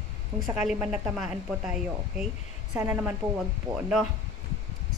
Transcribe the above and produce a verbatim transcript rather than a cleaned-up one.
Kung sakali man natamaan po tayo, okay? Sana naman po wag po, no?